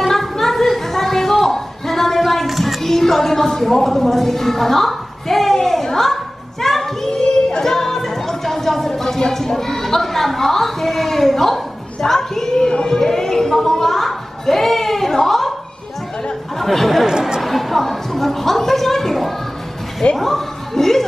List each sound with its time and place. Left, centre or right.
0.1 s a sound: centre
6.6 s children playing: centre
7.6 s music: centre
16.5 s speech: centre
17.0 s chatter: centre
17.4 s a sound: centre
20.2 s speech: centre